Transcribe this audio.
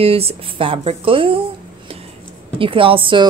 Use fabric glue. You could also